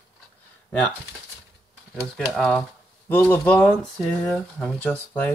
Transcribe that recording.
Now, let's get our vol-au-vents here, and we just place.